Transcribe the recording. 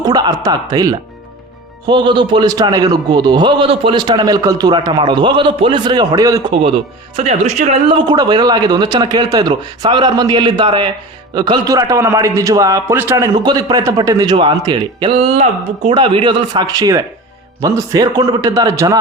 ಕೂಡ ಅರ್ಥ ಆಗ್ತಾ ಇಲ್ಲ. ಹೋಗೋದು ಪೊಲೀಸ್ ಠಾಣೆಗೆ ನುಗ್ಗೋದು, ಹೋಗೋದು ಪೊಲೀಸ್ ಠಾಣೆ ಮೇಲೆ ಕಲ್ತೂರಾಟ ಮಾಡೋದು, ಹೋಗೋದು ಪೊಲೀಸರಿಗೆ ಹೊಡೆಯೋದಕ್ಕೆ ಹೋಗೋದು. ಸದ್ಯ ದೃಶ್ಯಗಳೆಲ್ಲವೂ ಕೂಡ ವೈರಲ್ ಆಗಿದೆ. ಒಂದಷ್ಟು ಜನ ಕೇಳ್ತಾ ಇದ್ರು, ಸಾವಿರಾರು ಮಂದಿ ಎಲ್ಲಿದ್ದಾರೆ, ಕಲ್ತೂರಾಟವನ್ನು ಮಾಡಿದ್ ನಿಜವಾ, ಪೊಲೀಸ್ ಠಾಣೆಗೆ ನುಗ್ಗೋದಕ್ಕೆ ಪ್ರಯತ್ನ ಪಟ್ಟಿದ್ದು ನಿಜವಾ ಅಂತೇಳಿ. ಎಲ್ಲ ಕೂಡ ವಿಡಿಯೋದಲ್ಲಿ ಸಾಕ್ಷಿ ಇದೆ. ಬಂದು ಸೇರ್ಕೊಂಡು ಬಿಟ್ಟಿದ್ದಾರೆ ಜನ.